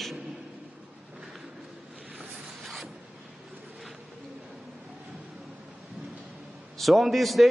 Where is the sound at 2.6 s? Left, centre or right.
Centre.